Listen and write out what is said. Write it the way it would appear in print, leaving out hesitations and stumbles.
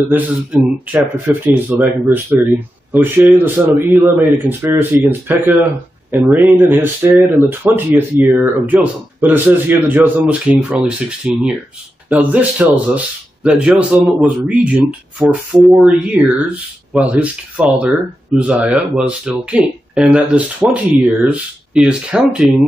This is in chapter 15, so back in verse 30. Hoshea, the son of Elah, made a conspiracy against Pekah and reigned in his stead in the 20th year of Jotham. But it says here that Jotham was king for only 16 years. Now this tells us that Jotham was regent for 4 years while his father, Uzziah, was still king. And that this 20 years is counting